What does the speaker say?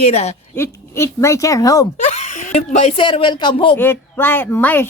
Na. It my sir home. If my sir, welcome home. It my.